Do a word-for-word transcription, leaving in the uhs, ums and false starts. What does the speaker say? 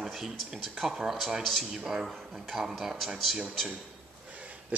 With heat into copper oxide C U O and carbon dioxide C O two.